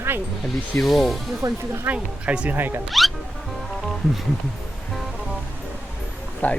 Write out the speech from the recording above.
ให้ อันนี้ฮีโร่ มีคนซื้อให้ ใครซื้อให้กัน สาย